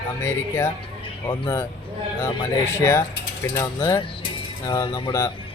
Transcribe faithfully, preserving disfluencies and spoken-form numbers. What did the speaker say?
America, ഒന്ന് ആ, Malaysia, പിന്നെ ഒന്ന് ആ, നമ്മുടെ.